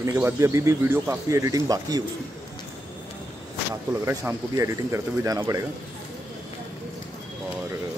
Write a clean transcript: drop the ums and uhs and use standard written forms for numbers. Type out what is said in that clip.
करने के बाद भी अभी भी वीडियो काफ़ी एडिटिंग बाकी है उसमें। आपको लग रहा है शाम को भी एडिटिंग करते हुए जाना पड़ेगा। और।